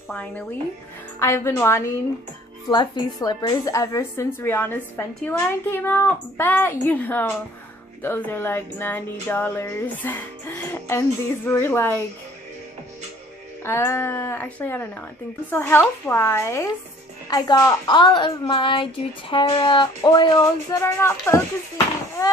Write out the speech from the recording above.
Finally, I've been wanting fluffy slippers ever since Rihanna's Fenty line came out, but you know, those are like $90 and these were like, actually I don't know, I think. So health-wise, I got all of my doTERRA oils that are not focusing.